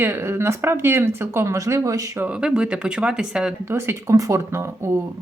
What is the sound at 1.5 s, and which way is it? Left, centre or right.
Speech, right.